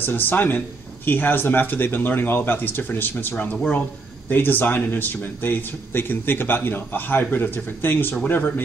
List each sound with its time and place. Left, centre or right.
0.0 s speech: left
3.3 s speech: left
4.3 s speech: left